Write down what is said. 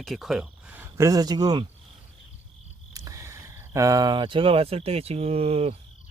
이렇게 커요. 그래서 지금 제가 봤을 때 지금